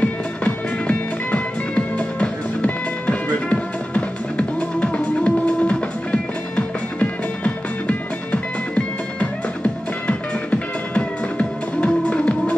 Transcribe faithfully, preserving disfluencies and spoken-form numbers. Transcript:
(no speech)